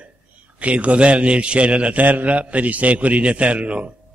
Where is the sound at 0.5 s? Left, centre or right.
Right.